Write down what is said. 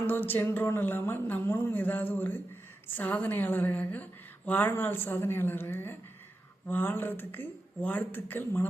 வாழ்ந்தோம் சென்றோன்னு இல்லாமல் நம்மளும் ஏதாவது ஒரு சாதனையாளராக, வாழ்நாள் சாதனையாளராக வாழ்கிறதுக்கு வாழ்த்துக்கள். மனம்.